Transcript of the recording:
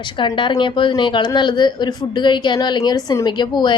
പക്ഷെ കണ്ടിറങ്ങിയപ്പോൾ ഇതിനേക്കാളും നല്ലത് ഒരു ഫുഡ് കഴിക്കാനോ അല്ലെങ്കിൽ ഒരു സിനിമയ്ക്കോ പോകാ.